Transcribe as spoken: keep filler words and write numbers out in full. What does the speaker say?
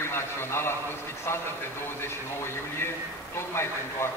Național a fost fixată pe douăzeci și nouă iulie, tocmai pentru a